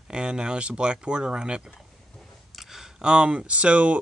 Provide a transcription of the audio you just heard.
And now there's a black border around it. So